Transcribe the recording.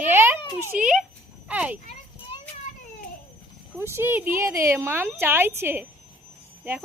খুশি, এই খুশি দিয়ে দে, মাম চাইছে। দেখো।